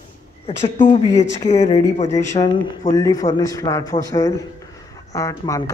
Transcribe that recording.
It's a 2 BHK ready possession, fully furnished flat for sale at Mankhurd.